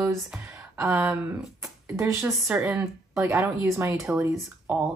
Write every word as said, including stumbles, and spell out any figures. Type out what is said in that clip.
Um, there's just certain, like I don't use my utilities all